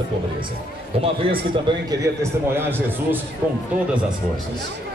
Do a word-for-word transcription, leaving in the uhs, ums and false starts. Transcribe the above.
Pobreza, uma vez que também queria testemunhar Jesus com todas as forças.